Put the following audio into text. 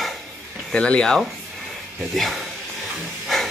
¿Te la ha liado? Tío.